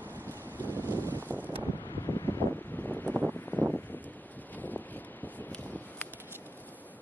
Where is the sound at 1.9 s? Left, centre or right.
Left.